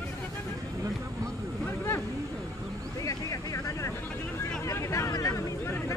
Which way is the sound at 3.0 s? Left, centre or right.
Left.